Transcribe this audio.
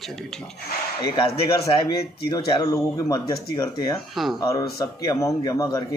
चलिए ठीक है। ये कासदेकर साहब ये तीनों चारों लोगों की मध्यस्थी करते हैं। हाँ। और सबकी अमाउंट जमा करके।